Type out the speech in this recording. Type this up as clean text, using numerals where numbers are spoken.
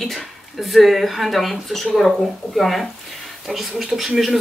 Z H&M z zeszłego roku kupiony. Także sobie już to przymierzymy.